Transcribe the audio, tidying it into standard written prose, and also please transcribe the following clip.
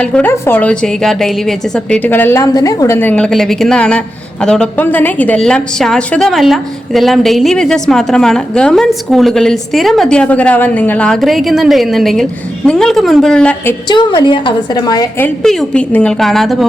കൂടെ ഫോളോ ചെയ്യുക. Daily wages അപ്ഡേറ്റുകളെല്ലാം തന്നെ ഉടൻ നിങ്ങൾക്ക് ലഭിക്കുന്നതാണ്. അതോടൊപ്പം തന്നെ ഇതെല്ലാം ശാശ്വതമല്ല, ഇതെല്ലാം ഡെയിലി വേജസ് മാത്രമാണ്. ഗവൺമെൻറ് സ്കൂളുകളിൽ സ്ഥിരം അധ്യാപകരാവാൻ നിങ്ങൾ ആഗ്രഹിക്കുന്നുണ്ട് എന്നുണ്ടെങ്കിൽ നിങ്ങൾക്ക് മുൻപിലുള്ള ഏറ്റവും വലിയ അവസരമായ LP UP നിങ്ങൾ കാണാതെ.